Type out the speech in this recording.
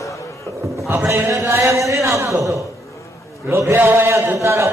આપણે એને લાયક છે ને. આમ તો લોભિયા હોય ધુતારા.